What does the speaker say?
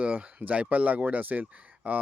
जायफळ लागवड असेल.